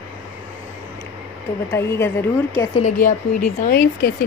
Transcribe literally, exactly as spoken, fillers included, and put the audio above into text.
तो बताइएगा ज़रूर कैसे लगे आपको ये डिज़ाइंस, कैसे।